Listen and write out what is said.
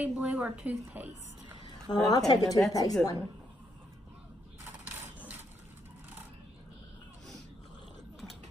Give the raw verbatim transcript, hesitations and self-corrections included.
Blue or toothpaste? Okay, Oh, I'll take a now that's a good toothpaste one. one.